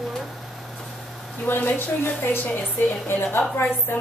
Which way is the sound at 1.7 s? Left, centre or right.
Left.